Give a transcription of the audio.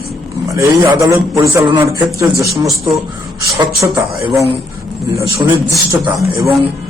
মানে এই আদালত পরিচালনার ক্ষেত্রে যে সমস্ত স্বচ্ছতা এবং সুনির্দিষ্টতা এবং